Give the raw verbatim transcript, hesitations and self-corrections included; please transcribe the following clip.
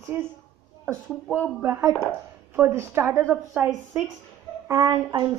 This is a super bat for the starters of size six, and I'm